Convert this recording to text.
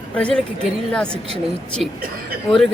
ప్రజలకి గెరిల్లా శిక్షణ ఇచ్చి.